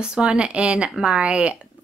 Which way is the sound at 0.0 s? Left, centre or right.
Centre.